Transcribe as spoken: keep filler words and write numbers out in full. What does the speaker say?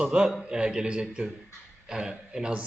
Da e, gelecekte e, en az.